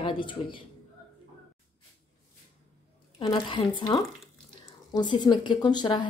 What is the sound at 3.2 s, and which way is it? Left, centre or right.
Speech, centre.